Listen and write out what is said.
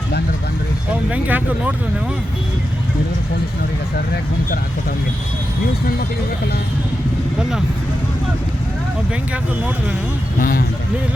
ಬಂದ್ರು ಬಂದ್ರು. ಅವ್ನು ಬೆಂಕಿ ಹಾಕೋದು ನೋಡಿದ್ರ ನೀವು? ಹುಡುಗರು ಪೊಲೀಸ್ನವ್ರಿಗೆ ಸರಿಯಾಗಿ ಗುಂಡ್ತಾರೆ ಹಾಕೋತ ಅವ್ನಿಗೆ. ನ್ಯೂಸ್ ನನ್ನ ಮಕ್ಳು ಇರ್ಬೇಕಲ್ಲ. ಬಂದ ಅವ್ನು ಬೆಂಕಿ ಹಾಕೋದು ನೋಡಿದ್ರ ನೀವು? ಹಾಂ. ನೀವು.